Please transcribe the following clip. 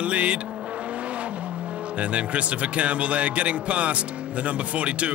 Lead. And then Christopher Campbell there getting past the number 42.